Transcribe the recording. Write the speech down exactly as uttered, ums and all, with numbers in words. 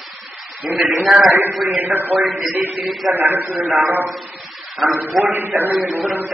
இந்த விஞ்ஞான அடிப்படை எந்த கோழி திசை திரித்து அனுப்புகின்றானோ அந்த கோழியின் தன்மையை நுகரும்.